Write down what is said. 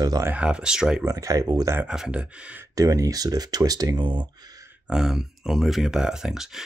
that I have a straight run of cable without having to do any sort of twisting or moving about things.